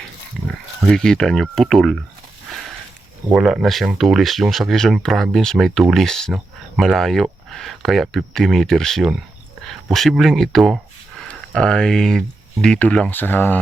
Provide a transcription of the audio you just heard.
Makikita nyo, putol. Wala na siyang tulis. Yung sa Quezon Province may tulis, no? Malayo. Kaya 50 meters yun. Posibleng ito ay dito lang sa